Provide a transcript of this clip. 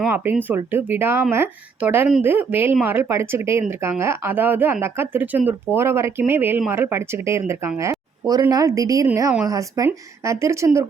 அப்படின்னு சொல்லிட்டு விடாமல் தொடர்ந்து வேல்மாறல் படிச்சுக்கிட்டே இருந்திருக்காங்க. அதாவது அந்த அக்கா திருச்செந்தூர் போகிற வரைக்குமே வேல்மாறல் படிச்சுக்கிட்டே இருந்திருக்காங்க. ஒரு நாள் திடீர்னு அவங்க ஹஸ்பண்ட் திருச்செந்தூர்.